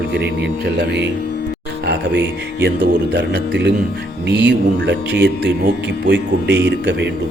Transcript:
கொள்கிறேன் என் செல்லமே. ஆகவே எந்த ஒரு தருணத்திலும் நீ உன் லட்சியத்தை நோக்கி போய்க்கொண்டே இருக்க வேண்டும்.